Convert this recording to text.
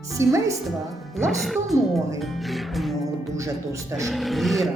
Сімейства ластоногих. У нього дуже товста шкіра.